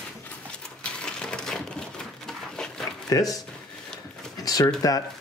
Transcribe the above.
This, insert that